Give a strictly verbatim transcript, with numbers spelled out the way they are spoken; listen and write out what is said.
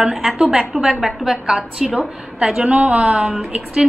কারণ এত back to back back to back কাজ ছিল, তাই জন্য এক্সটেন্ড।